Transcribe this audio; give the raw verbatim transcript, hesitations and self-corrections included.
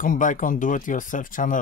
Come back on Do It Yourself channel.